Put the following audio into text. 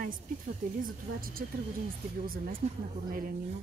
Изпитвате ли за това, че 4 години сте бил заместник на Корнелия Нинова?